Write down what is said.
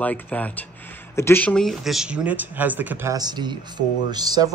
Like that. Additionally, this unit has the capacity for several.